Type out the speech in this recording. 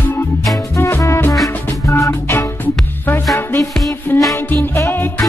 First of the 5th, 1980.